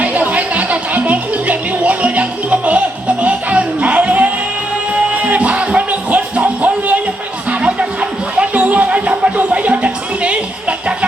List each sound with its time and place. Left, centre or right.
0.0 s music: right